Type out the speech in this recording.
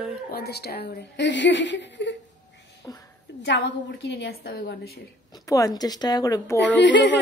50 টাকা করে। জামা কাপড় কিনে নিয়ে আসতে হবে গণেশের। 50 টাকা করে বড়গুলো।